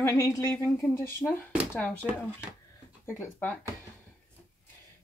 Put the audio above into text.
Do I need leave-in conditioner? Doubt it. Oh, Piglet's back.